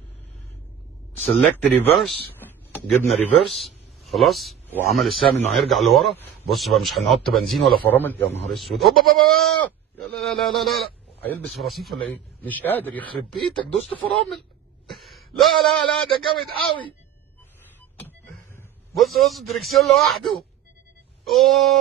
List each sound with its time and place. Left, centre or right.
1.4 s a man's voice: centre
14.9 s speech: centre
16.1 s a man's voice: centre
18.6 s a man's voice: centre
21.2 s a sound: centre